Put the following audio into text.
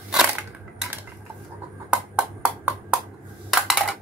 (no speech)